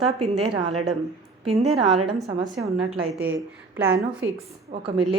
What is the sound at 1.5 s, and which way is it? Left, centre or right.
Speech, right.